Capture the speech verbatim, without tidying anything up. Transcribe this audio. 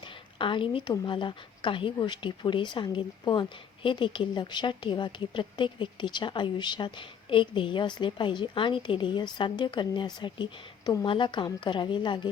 आणि मी तुम्हाला काही गोष्टी पुढे सांगेन, पण हे देखील लक्षात ठेवा की प्रत्येक व्यक्तीच्या आयुष्यात एक ध्येय असले पाहिजे आणि ते ध्येय साध्य करण्यासाठी तुम्हाला काम करावे लागेल.